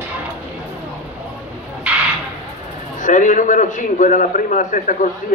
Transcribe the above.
Serie numero 5, dalla prima alla sesta corsia.